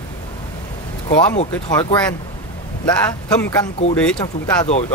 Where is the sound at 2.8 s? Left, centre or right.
Centre.